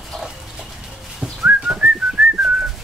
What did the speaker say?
(no speech)